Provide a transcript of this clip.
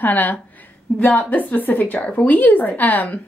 Kind of not the specific jar, but we used